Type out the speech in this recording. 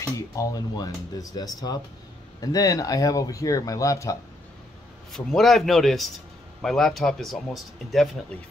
All-in-one, this desktop. And then I have over here my laptop. From what I've noticed, my laptop is almost indefinitely.